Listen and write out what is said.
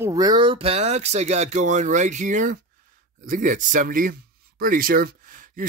Rare packs I got going right here. I think that's 70. Pretty sure.